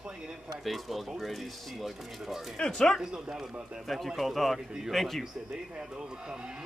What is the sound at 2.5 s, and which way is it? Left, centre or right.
Speech, centre.